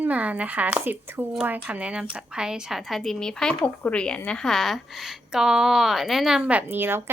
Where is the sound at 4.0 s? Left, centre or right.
Left.